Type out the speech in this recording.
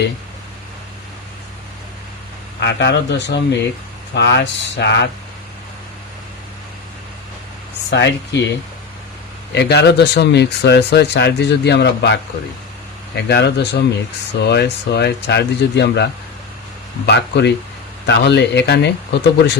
18.574কে 11.664 দিয়ে যদি আমরা ভাগ করি, 11.664 দিয়ে যদি আমরা ভাগ করি, তাহলে এখানে কত পরিশোধ?